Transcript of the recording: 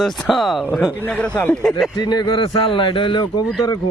দোস্ত। টিনে করে চাল। এটা টিনে করে চাল না, এটা হইলো কবুতরের।